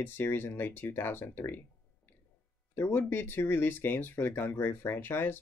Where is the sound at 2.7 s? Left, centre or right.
Left.